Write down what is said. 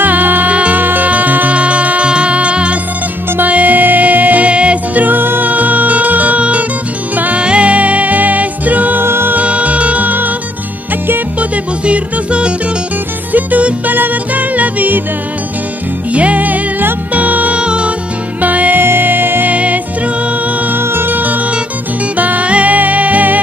Maestro, maestro, ¿a qué podemos ir nosotros si tus palabras dan la vida y el amor? Maestro, maestro.